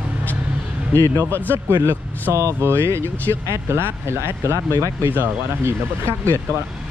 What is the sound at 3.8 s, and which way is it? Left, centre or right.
Speech, right.